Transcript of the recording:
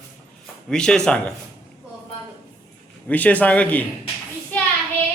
विषय सांगा. विषय सांगा की. विषय आहे.